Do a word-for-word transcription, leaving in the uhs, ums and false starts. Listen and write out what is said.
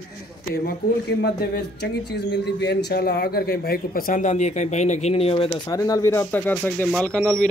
ते माकूल कीमत दे विच चंगी चीज़ मिलदी पई इंशाअल्लाह। अगर कहीं भाई को पसंद आंदी है, कहीं भाई ने घिननी होवे तो सारे नाल भी राबता कर सकदे, मालकां नाल भी।